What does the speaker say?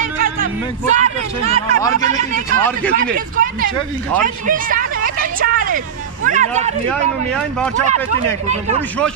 Մենք ոչ մի տեղ չենք Հարգելի Միայն ու միայն վարչապետին ենք ուզում, ուրիշ ոչ։